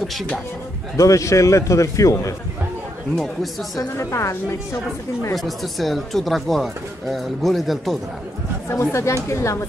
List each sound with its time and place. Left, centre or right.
0.9 s a man's voice: left
3.7 s a man's voice: left
5.3 s speech: centre
8.6 s a man's voice: left